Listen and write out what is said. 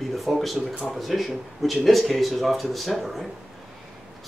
Be the focus of the composition, which in this case is off to the center, right?